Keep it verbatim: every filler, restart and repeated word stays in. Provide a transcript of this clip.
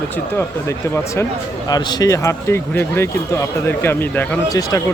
পরিচিত, আপনারা দেখতে পাচ্ছেন। আর সেই হাটটি ঘুরে ঘুরে কিন্তু আপনাদেরকে আমি দেখানোর চেষ্টা করছি।